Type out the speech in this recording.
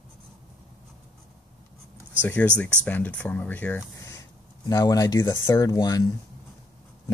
So here's the expanded form over here. Now when I do the third one,